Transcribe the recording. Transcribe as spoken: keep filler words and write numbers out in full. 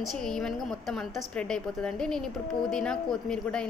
మంచిగా ఈవెన్గా మొత్తం అంతా స్ప్రెడ్ అయిపోతుందండి. నేను ఇప్పుడు పుదీనా కొత్తిమీర కూడా.